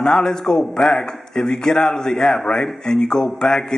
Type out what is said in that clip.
Now let's go back. If you get out of the app, right, and you go back